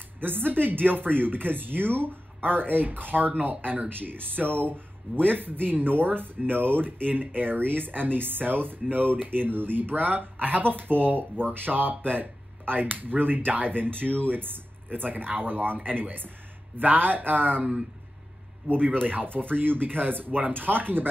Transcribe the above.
This is a big deal for you because you are a cardinal energy. So with the North Node in Aries and the South Node in Libra, I have a full workshop that I really dive into. It's like an hour long. Anyways, that will be really helpful for you because what I'm talking about